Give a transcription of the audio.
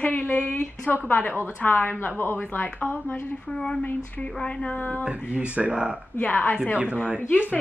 Hayley. We talk about it all the time. Like, we're always like, oh, imagine if we were on Main Street right now. You say that. Yeah, I say it. Like, you say